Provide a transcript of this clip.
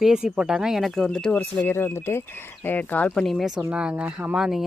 பேசி போட்டாங்க. எனக்கு வந்துட்டு ஒரு சில பேர் வந்துட்டு கால் பண்ணியுமே சொன்னாங்க, அம்மா நீங்கள்.